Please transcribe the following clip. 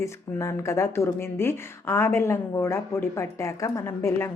తీసుకున్నాను కదా తురిమింది, ఆ బెల్లం కూడా పొడి పట్టాక మనం బెల్లం.